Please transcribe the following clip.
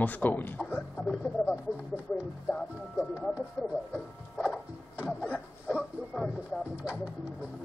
Mozkovní. Aby přeprava zboží do Spojených států proběhla bez problémů. Doufám, že chápete dnešní.